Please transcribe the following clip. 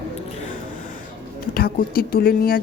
তো ঠাকুরটি তুলে নেওয়ার।